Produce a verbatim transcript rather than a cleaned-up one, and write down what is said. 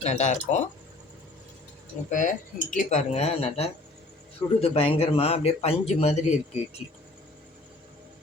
நல்லாயிருக்கும். இப்போ இட்லி பாருங்கள், நல்லா சுடுது பயங்கரமாக, அப்படியே பஞ்சு மாதிரி இருக்குது இட்லி.